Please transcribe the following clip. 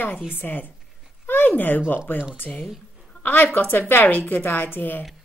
Daddy said, "I know what we'll do. I've got a very good idea.